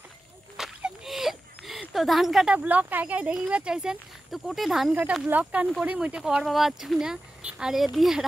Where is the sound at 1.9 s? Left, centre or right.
Centre.